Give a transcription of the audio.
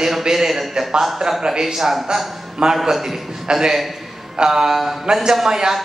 ಏನೋ ಬೇರೆ ಇರುತ್ತೆ, ಪಾತ್ರ ಪ್ರವೇಶ ಅಂತ ಮಾಡ್ಕೋತೀವಿ. ಅಂದ್ರೆ ನಂಜಮ್ಮ ಯಾಕೆ